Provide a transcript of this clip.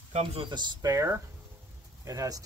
Comes with a spare. It has